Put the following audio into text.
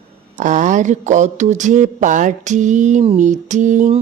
আর কত যে party, meeting.